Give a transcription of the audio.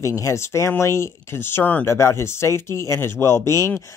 His family concerned about his safety and his well-being.